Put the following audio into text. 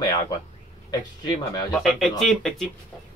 未亞軍？Extreme 係咪有隻新款？ Extreme。